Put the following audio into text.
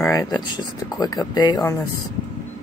Alright, that's just a quick update on this.